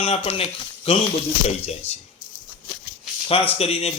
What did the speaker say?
આપણને ઘણું બધું કહી જાય છે. ખાસ કરીને.